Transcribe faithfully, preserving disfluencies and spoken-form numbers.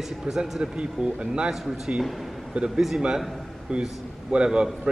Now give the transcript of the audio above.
Present to the people a nice routine for the busy man who's whatever.